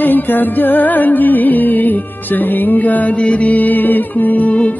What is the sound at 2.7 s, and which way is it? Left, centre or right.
Music, left.